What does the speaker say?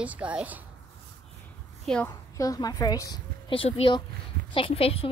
Guys. Here's my face. Face reveal. Second face reveal.